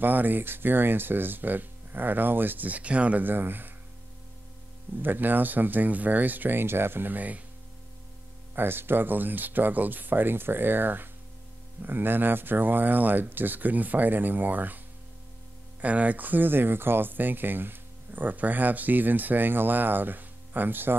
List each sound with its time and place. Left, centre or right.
0.0 s speech: right
5.0 s speech: right
8.5 s speech: right
15.8 s speech: right